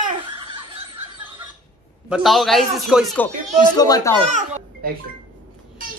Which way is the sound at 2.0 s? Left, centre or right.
Centre.